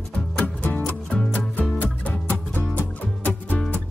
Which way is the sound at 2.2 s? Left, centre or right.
Left.